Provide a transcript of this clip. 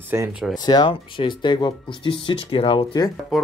Човек. Сега ще изтегла почти всички работи.